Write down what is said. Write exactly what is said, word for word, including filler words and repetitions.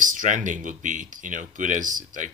Stranding would be, you know, good as like.